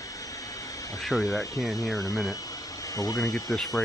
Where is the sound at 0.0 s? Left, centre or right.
Left.